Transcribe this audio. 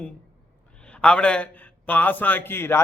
അവിടെ പാസ്സാക്കി.